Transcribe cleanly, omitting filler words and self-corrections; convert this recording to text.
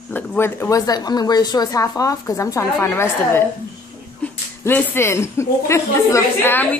Look, where was that? I mean, were your shorts half off? Because I'm trying to find the rest of it. Listen, this is a family.